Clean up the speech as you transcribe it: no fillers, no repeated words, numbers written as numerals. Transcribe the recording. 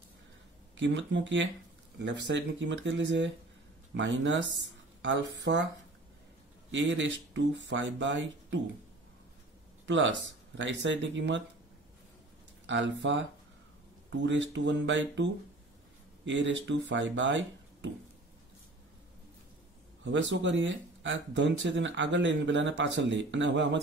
કિંમત મૂકીએ. લેફ્ટ સાઈડની કિંમત કેટલી છે? Minus alpha a raise to five by two plus right સાઈડની કિંમત alpha two raise to one by two a raise to five by two. હવે શું કરીએ? આ ધન છે તેને આગળ લઈને પેલાને પાછળ લઈએ અને હવે આમાંથી.